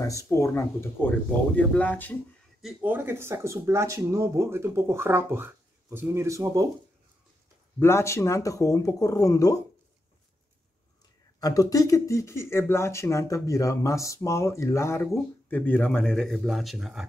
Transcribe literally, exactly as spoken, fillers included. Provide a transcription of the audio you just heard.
Spornan ku ta kore bou di e blachi i ora ku e ta saka su blachi nobo, e ta un poko grappig. Boso mira esun abou? Blachinan ta gewoon un poko rondo. Anto tiki tiki e blachinan ta bira mas smal i largu pa bira manera e blachinan aki.